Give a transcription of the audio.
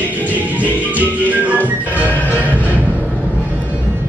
Tiki, tiki, tiki, tiki room.